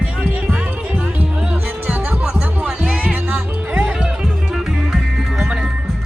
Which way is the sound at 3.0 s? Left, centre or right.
Right.